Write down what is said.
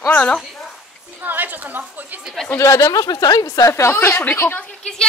Oh là là. Non, arrête, je suis en train de m'en refroquer, c'est pas On dirait la Dame Blanche, mais ça arrive, ça a fait un flash sur l'écran. Qu'est-ce qu'il y a?